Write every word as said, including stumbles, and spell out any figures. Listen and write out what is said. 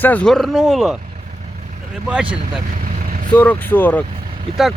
Все згорнуло. Ви бачите так? сорок сорок. І так.